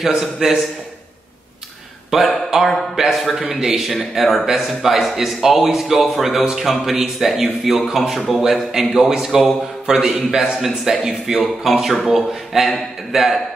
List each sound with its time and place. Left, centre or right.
0.0 s a man's voice: centre
2.0 s a man's voice: centre